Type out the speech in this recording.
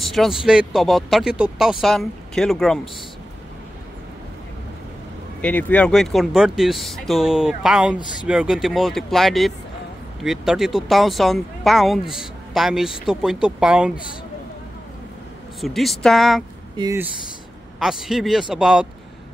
Translate to about 32,000 kilograms. And if we are going to convert this to pounds, we are going to multiply it with 32,000 pounds times 2.2 pounds. So this tank is as heavy as about